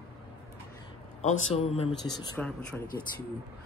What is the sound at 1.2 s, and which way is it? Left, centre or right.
Speech, centre.